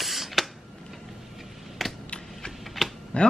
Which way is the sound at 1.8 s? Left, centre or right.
Centre.